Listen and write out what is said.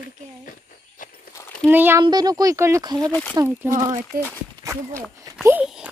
नाही, आंबे नको, इकडले खराब आहेत सांगितलं. ते.